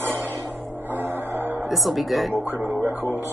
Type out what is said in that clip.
This will be good. No more criminal records.